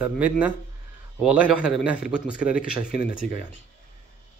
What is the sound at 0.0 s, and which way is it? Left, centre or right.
Speech, centre.